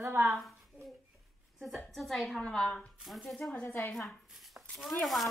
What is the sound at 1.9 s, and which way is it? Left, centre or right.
Speech, centre.